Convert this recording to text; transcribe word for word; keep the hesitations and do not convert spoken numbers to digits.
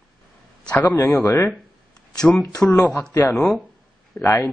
작업 영역을 Zoom Tool로 확대한 후 라인.